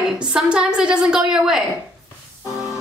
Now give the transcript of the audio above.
Sometimes it doesn't go your way.